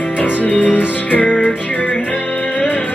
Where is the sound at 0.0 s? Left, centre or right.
Left.